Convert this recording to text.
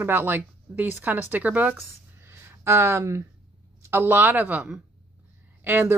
About like these kind of sticker books. A lot of them. And the